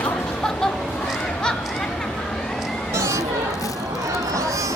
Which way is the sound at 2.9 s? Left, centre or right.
Right.